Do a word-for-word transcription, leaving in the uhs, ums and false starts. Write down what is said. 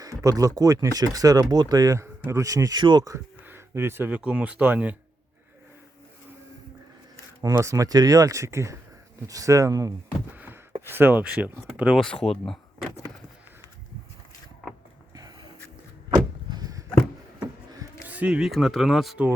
Подлокотничок, все працює, ручничок. Дивіться, в якому стані у нас матеріальчики. Тут все, ну, все вообще превосходно. Всі вікна тринадцятого.